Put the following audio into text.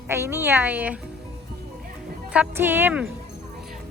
ไอ้นี่ไง ทับทิม